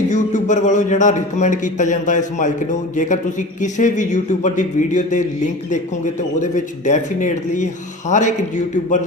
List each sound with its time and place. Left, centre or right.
0.1 s a man's voice: left
6.4 s a man's voice: left